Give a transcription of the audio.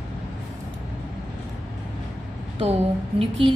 तो न्यूक्लियर।